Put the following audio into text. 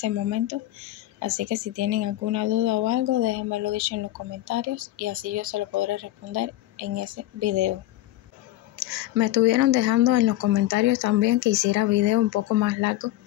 Momento. Así que si tienen alguna duda o algo, déjenmelo dicho en los comentarios y así yo se lo podré responder en ese video. Me estuvieron dejando en los comentarios también que hiciera video un poco más largo.